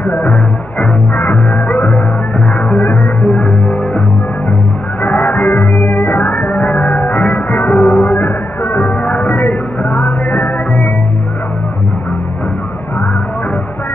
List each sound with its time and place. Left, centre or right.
0.0 s music: left
3.2 s music: centre
5.0 s music: left